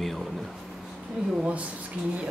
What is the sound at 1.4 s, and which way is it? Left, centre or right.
Speech, right.